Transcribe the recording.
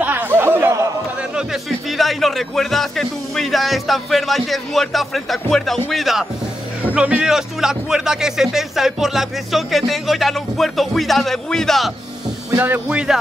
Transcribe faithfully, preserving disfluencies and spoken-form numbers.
Cuadernos de suicida y no recuerdas que tu vida está enferma y es muerta frente a cuerda huida. Lo mío es una cuerda que se tensa y por la tensión que tengo ya no encuentro huida de huida. Cuida de huida.